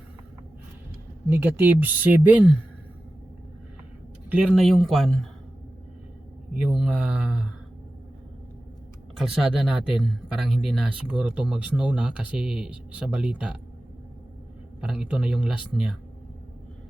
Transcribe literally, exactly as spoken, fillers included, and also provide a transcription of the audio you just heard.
Negative seven. Clear na yung kwan, yung uh, kalsada natin. Parang hindi na siguro to mag-snow na kasi sa balita parang ito na yung last niya.